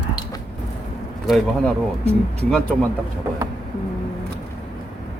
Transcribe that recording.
드라이버 하나로 중간 쪽만 딱 잡아요.